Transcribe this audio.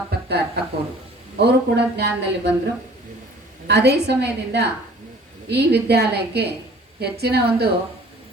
ಪತ್ತಾರ್ ಅಕ್ಕೋರು ಅವರು ಕೂಡ ಜ್ಞಾನದಲ್ಲಿ ಬಂದರು. ಅದೇ ಸಮಯದಿಂದ ಈ ವಿದ್ಯಾಲಯಕ್ಕೆ ಹೆಚ್ಚಿನ ಒಂದು.